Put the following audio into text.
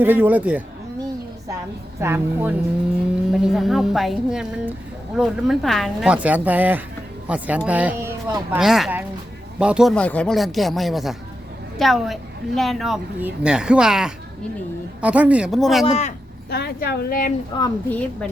มีไปอยู่เลยติ มีอยู่สามคนบัดนี้ถ้าเฮาไปเฮือนมันรถมันผ่านนะ ฮอดแสนไปฮอดแสนไป โอ้ยเว้าบาปกัน บ่าวทวนไว้ข่อยมาแล่นแก้ไม่มาซะ เจ้าแล่นอ้อมผิด เนี่ยคือว่า อีหลี เอาทั้งนี้มันบ่แม่นมัน เพราะว่าถ้าเจ้าแล่นอ้อมผิดบัด